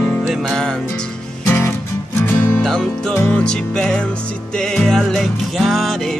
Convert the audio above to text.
Dove mangi? Tanto ci pensi te a leccare.